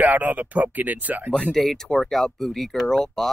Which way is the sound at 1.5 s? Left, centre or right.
Centre.